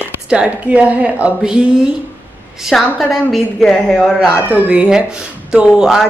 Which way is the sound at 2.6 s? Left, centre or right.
Centre.